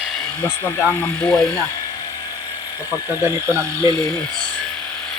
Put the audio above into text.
Mas magaang ang buhay na kapag ka ganito naglilinis.